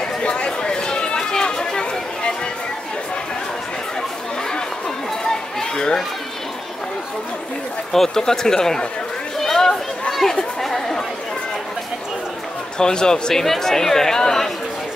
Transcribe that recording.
You sure? 어, 똑같은 가방 봐. Tons of same backpack.